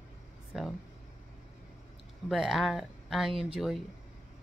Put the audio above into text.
So, but I enjoy it.